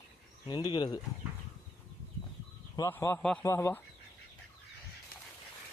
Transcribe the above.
நின்றுக்கிறது. வா வா வா வா வா.